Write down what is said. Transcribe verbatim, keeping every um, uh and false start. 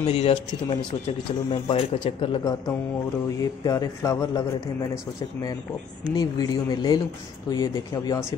मेरी रेस्ट थी तो मैंने सोचा कि चलो मैं बाहर का चक्कर लगाता हूँ और ये प्यारे फ्लावर लग रहे थे, मैंने सोचा कि मैं इनको अपनी वीडियो में ले लूँ। तो ये देखें, अब यहाँ से।